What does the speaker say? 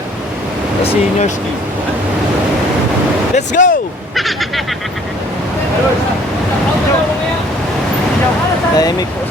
Si Senior Ski. Let's go! Tahimik po.